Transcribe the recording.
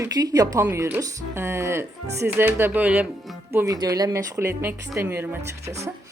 Çünkü yapamıyoruz. Sizleri de böyle bu videoyla meşgul etmek istemiyorum açıkçası.